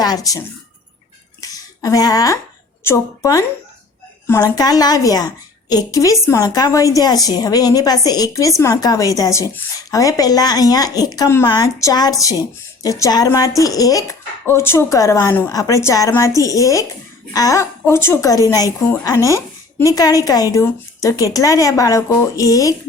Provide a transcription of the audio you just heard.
4 છે. હવે આ 54 મણકા લાવ્યા, 21 મણકા વધ્યા છે. હવે એની પાસે 21 મણકા વધ્યા છે. હવે પહેલાં અહીંયા એકમમાં 4 છે, તો 4માંથી 1 ઓછું કરવાનું. આપણે 4માંથી 1 આ ઓછું કરી નાખ્યું અને નીકાળી કાઢ્યું, તો કેટલા રહ્યા બાળકો? એક.